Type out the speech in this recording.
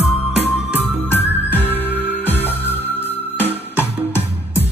(no speech)